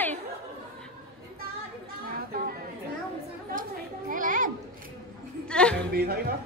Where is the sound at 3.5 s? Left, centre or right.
Right.